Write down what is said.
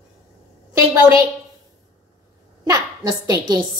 They wrote it. Not mistaken.